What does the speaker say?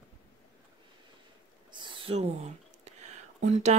So. Und dann